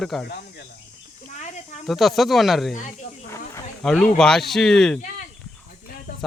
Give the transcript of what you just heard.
काढ. तर तसंच होणार रे, हळू भाषील.